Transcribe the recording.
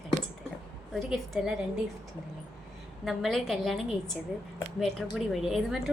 കാണിച്ചു തരാം. ഒരു ഗിഫ്റ്റല്ല, രണ്ട് ഗിഫ്റ്റ് ഉണ്ടല്ലേ. നമ്മൾ കല്യാണം കഴിച്ചത് മാട്രിമോണി വഴി. ഏത്?